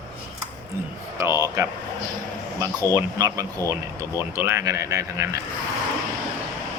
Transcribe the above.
ต่อกับ บังโคลนน็อตบังโคลนเนี่ยตัวบนตัวล่างก็ได้ได้ทั้งนั้นน่ะ